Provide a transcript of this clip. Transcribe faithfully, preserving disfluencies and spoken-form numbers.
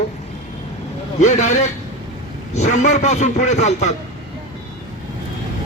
हे डायरेक्ट शंभर पासून पुढे चालतात.